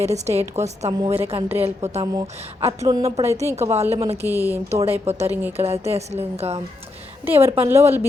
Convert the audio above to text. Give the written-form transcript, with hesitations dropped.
వేరే స్టేట్కి వస్తాము, వేరే కంట్రీ వెళ్ళిపోతాము. అట్లా ఉన్నప్పుడు అయితే ఇంకా వాళ్ళే మనకి తోడైపోతారు. ఇంక ఇక్కడ అయితే అసలు ఇంకా అంటే ఎవరి పనిలో వాళ్ళు.